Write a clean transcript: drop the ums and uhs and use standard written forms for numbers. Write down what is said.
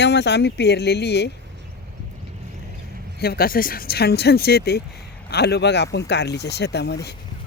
तेव्हाच आम्ही पेरलेली आहे. हे बघ, कसं छान छान शेत आहे. आलो बघा आपण कारलीच्या शेतामध्ये.